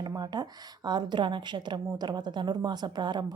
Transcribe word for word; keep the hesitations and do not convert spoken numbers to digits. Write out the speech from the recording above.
అనమాట. ఆరుద్ర నక్షత్రము, తర్వాత ధనుర్మాస ప్రారంభం.